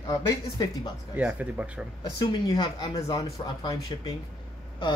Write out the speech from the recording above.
It's $50, guys. Yeah, $50 from. Assuming you have Amazon for Prime shipping.